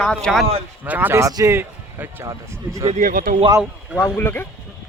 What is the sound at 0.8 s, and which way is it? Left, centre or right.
Speech, right.